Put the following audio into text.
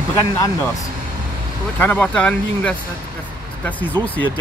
Brennen anders. Gut. Kann aber auch daran liegen, dass die Soße hier